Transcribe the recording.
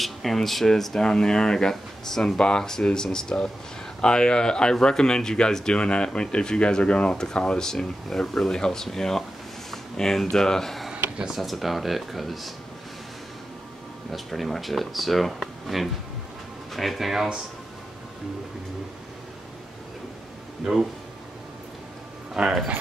And shit's down there. I got some boxes and stuff. I recommend you guys doing that if you guys are going off to college soon. That really helps me out. And I guess that's about it, because that's pretty much it. So, and anything else? Nope. All right.